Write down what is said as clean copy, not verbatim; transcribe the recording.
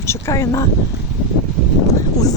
Чекаю на.